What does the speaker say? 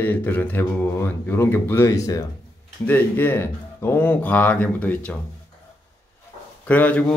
들은 대부분 이런 게 묻어 있어요. 근데 이게 너무 과하게 묻어 있죠. 그래가지고.